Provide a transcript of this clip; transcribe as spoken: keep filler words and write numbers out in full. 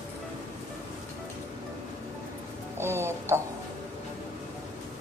えーと。